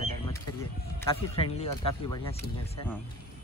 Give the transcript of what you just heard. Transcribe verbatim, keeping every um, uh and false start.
डर मत करिए। काफ़ी फ्रेंडली और काफ़ी बढ़िया सीनियर्स है। हाँ।